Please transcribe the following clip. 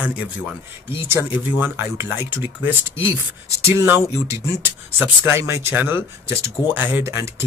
And everyone, each and everyone, I would like to request, if still now you didn't subscribe my channel, just go ahead and click.